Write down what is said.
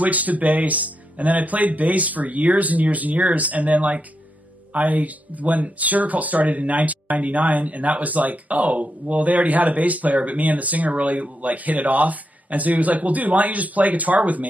Switched to bass, and then I played bass for years and years and years. And then like when Sugarcult started in 1999, and that was like, oh, well, they already had a bass player, but me and the singer really like hit it off. And so he was like, well, dude, why don't you just play guitar with me?